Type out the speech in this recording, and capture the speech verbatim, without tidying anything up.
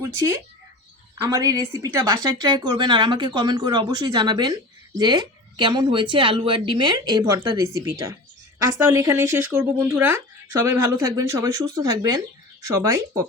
বলছি, আমার এই রেসিপিটা বাসায় ট্রাই করবেন আর আমাকে কমেন্ট করে অবশ্যই জানাবেন যে কেমন হয়েছে আলু আর ডিমের এই ভর্তার রেসিপিটা। আজ তাহলে এখানেই শেষ করব বন্ধুরা। সবাই ভালো থাকবেন, সবাই সুস্থ থাকবেন, সবাই।